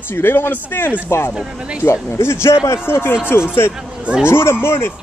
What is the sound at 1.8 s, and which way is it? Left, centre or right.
Speech, left.